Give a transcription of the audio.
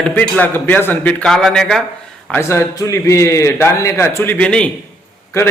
पीठ ला बेसन पीठ कालाने का, ऐसा चुली पे डालने का, चुली पे नहीं।